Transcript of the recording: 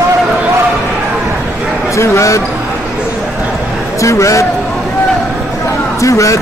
Two red. Two red. Two red.